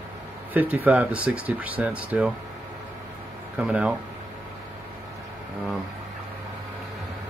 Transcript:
55 to 60% still coming out.